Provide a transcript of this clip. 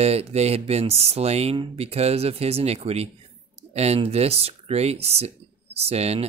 That they had been slain because of his iniquity, and this great sin.